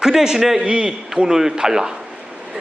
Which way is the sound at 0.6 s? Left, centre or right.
Right.